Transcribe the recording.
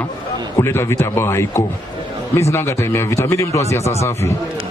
Kuleta vita ambayo haiko. Mimi sinanga time ya vita. Mimi ni mtu wa siasa safi.